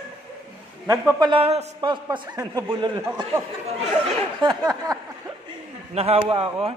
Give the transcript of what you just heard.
Nagpapalaspas nabulol ako. Nahawa ako.